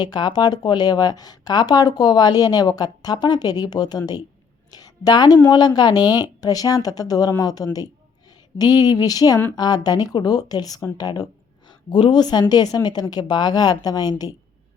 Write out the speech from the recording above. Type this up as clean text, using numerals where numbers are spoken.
కాపాడుకోవాలి అనే ఒక తపన పెరిగిపోతుంది. దాని మూలంగానే ప్రశాంతత దూరం అవుతుంది. దీని విషయం ఆ ధనికుడు తెలుసుకుంటాడు. గురువు సందేశం ఇతనికి బాగా అర్థమైంది.